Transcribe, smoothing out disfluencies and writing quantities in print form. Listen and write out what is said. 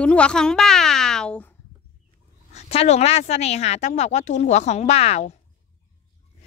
ทุนหัวของบ่าว ถ้าหลวงราชเสน่หาต้องบอกว่าทุนหัวของบ่าว